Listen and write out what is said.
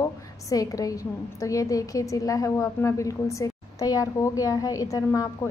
सेक रही हूँ। तो ये देखिए चिल्ला है वो अपना बिल्कुल से तैयार हो गया है। इधर मैं आपको